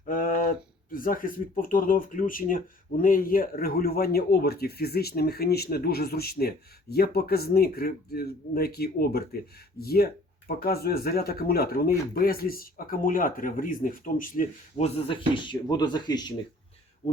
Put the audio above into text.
Захист від повторного включення. У неї є регулювання обертів, фізичне, механічне, дуже зручне. Є показник, на які оберти, є, показує заряд акумулятора. У неї безліч акумуляторів різних, в тому числі водозахищених.